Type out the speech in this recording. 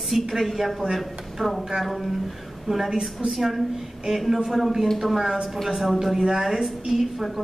Sí creía poder provocar una discusión, no fueron bien tomadas por las autoridades y fue.